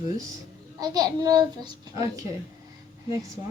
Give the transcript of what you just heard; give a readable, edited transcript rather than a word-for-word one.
I get nervous. Okay. Next one.